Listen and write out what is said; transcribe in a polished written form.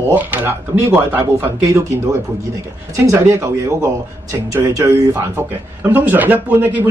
係啦，咁呢個係大部分機都見到嘅配件嚟嘅。清洗呢一嚿嘢嗰個程序係最繁複嘅。咁通常一般咧，基本。